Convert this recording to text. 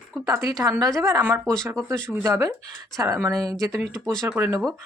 খুব তাড়াতাড়ি ঠান্ডা হয়ে যাবে আর আমার পরিষ্কার করতে সুবিধা হবে, ছাড়া মানে যেহেতু আমি একটু পরিষ্কার করে নেবো।